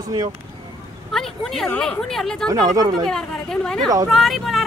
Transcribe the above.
अनि उनीहरूले जनतालाई कस्तो व्यवहार गरे देख्नु भएन? प्रहरी बोलाएर।